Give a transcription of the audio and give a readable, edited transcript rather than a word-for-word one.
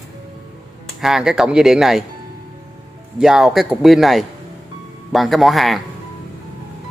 Hàn cái cọng dây điện này vào cái cục pin này bằng cái mỏ hàn.